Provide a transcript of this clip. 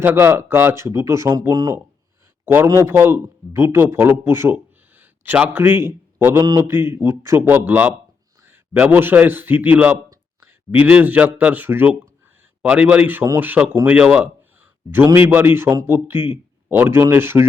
থাকা কাজ দ্রুত সম্পন্ন, কর্মফল দ্রুত ফলপ্রসূ, চাকরি পদোন্নতি, উচ্চ পদ লাভ, ব্যবসায় স্থিতি লাভ, বিদেশ যাত্রার সুযোগ, পারিবারিক সমস্যা কমে যাওয়া, জমি বাড়ি সম্পত্তি অর্জনের সুযোগ।